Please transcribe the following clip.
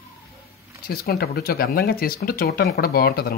చేసుకునేటప్పుడు అందంగా చేసుకుంటే చూడటానికి కూడా బాగుంటుంది.